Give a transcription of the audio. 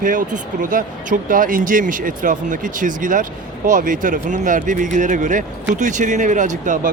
P30 Pro'da çok daha inceymiş etrafındaki çizgiler, Huawei tarafının verdiği bilgilere göre. Kutu içeriğine birazcık daha.